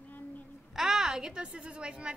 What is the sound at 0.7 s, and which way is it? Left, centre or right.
A woman's voice, centre.